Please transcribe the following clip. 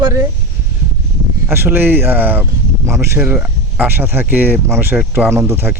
পারে। আসলে মানুষের আশা থাকে, মানুষের একটু আনন্দ থাকে।